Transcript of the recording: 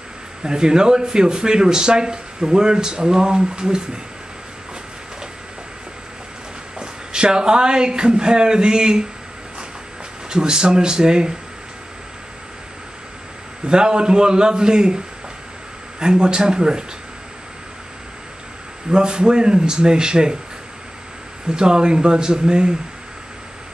And if you know it, feel free to recite the words along with me. Shall I compare thee to a summer's day? Thou art more lovely and more temperate. Rough winds may shake the darling buds of May.